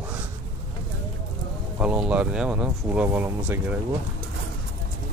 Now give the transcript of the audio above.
Balonlarni ham mana fura balon bo'lsa kerak bu.